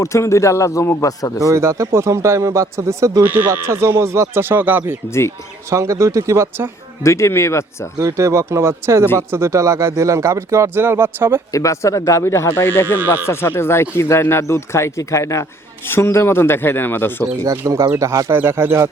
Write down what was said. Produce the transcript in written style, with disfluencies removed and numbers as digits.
প্রথমে দুইটা আল্লাহ জমুক বাচ্চা দিচ্ছে। দুই দাঁতে প্রথম টাইমে বাচ্চা দিচ্ছে, দুইটি বাচ্চা যমজ বাচ্চা সহ গাভী। জি। সঙ্গে দুইটি কি বাচ্চা? দুইটি মেয়ে বাচ্চা। দুইটাই বকনা বাচ্চা। এই যে বাচ্চা দুইটা লাগাই দিলেন, গাভীর কি অরিজিনাল বাচ্চা হবে? এই বাচ্চাটা গাভীটা হাঁটাই দেখেন, বাচ্চার সাথে যায় কি যায় না, দুধ খায় কি খায় না, সুন্দর মতন দেখাই দেন আমার দর্শক। একদম গাভীটা হাঁটায় দেখাই দেওয়া।